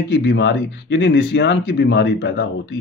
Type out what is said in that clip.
की बीमारी यानी निस्यान की बीमारी पैदा होती।